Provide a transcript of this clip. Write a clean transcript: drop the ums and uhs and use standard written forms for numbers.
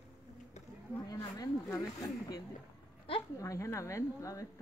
Mañana menos va a estar siguiente. ¿Eh? Mañana menos va a estar.